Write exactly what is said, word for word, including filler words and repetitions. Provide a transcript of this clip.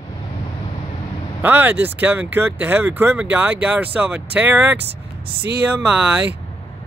Hi, this is Kevin Cook, the heavy equipment guy. Got ourselves a Terex C M I.